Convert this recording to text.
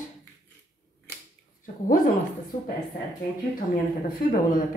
És akkor hozom azt a szuper szerkentyűt, ami neked a fülbevalódat.